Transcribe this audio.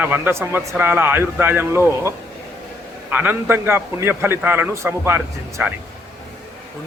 100 సంవత్సరాల ఆయుర్దాయంలో అనంతంగా పుణ్య ఫలితాలను సముపార్జించాలి.